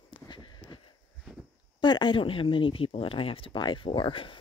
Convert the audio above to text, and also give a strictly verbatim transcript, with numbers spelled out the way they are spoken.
But I don't have many people that I have to buy for.